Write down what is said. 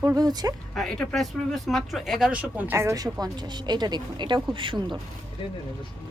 পড়বে হচ্ছে? এটা প্রাইস পড়বে মাত্র 1150। 1150। এটা দেখুন, এটাও খুব সুন্দর।